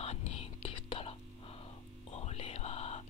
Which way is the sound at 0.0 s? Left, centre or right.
Left.